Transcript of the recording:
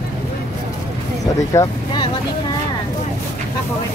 สวัสดีครับ ค่ะสวัสดีค่ะ